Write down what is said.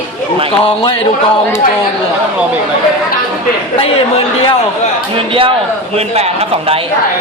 ดูกองเว้ยดูกองดูกอง ต้องรอเบรกเลย ตี10,000 10,000 18,000ครับสองได